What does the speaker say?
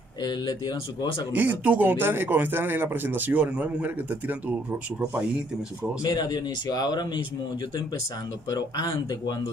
Le tiran su cosa. Y tú cuando están en las presentaciones, ¿no hay mujeres que te tiran su ropa íntima y su cosa? Mira, Dionisio, ahora mismo yo estoy empezando, pero antes cuando